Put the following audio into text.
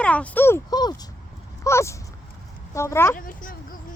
Stój, chodź. Chodź. Dobra. Żebyśmy w gówno.